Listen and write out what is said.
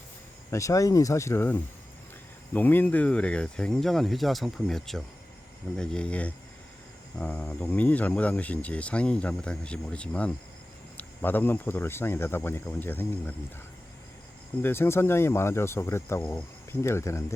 샤인이 사실은 농민들에게 굉장한 효자 상품이었죠. 근데 이게 농민이 잘못한 것인지 상인이 잘못한 것인지 모르지만 맛없는 포도를 시장에 내다 보니까 문제가 생긴 겁니다. 근데 생산량이 많아져서 그랬다고 핑계를 대는데.